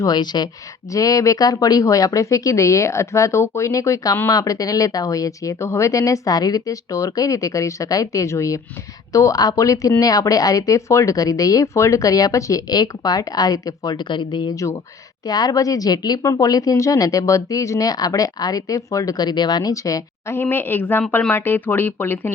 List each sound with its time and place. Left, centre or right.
0.0 s a woman's voice: left
0.9 s speech: left
14.5 s speech: left
15.3 s a woman's voice: left
19.7 s a woman's voice: left